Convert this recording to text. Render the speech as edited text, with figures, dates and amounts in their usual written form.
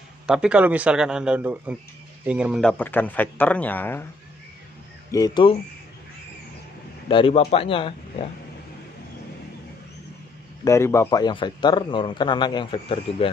Tapi kalau misalkan Anda ingin mendapatkan fighternya, yaitu dari bapaknya ya. Dari bapak yang fighter, nurunkan anak yang fighter juga.